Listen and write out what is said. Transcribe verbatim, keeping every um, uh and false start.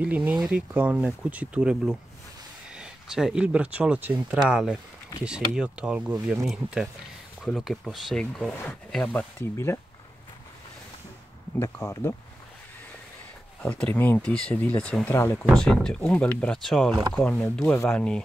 Neri con cuciture blu. C'è il bracciolo centrale che, se io tolgo ovviamente quello che posseggo, è abbattibile, d'accordo? Altrimenti il sedile centrale consente un bel bracciolo con due vani.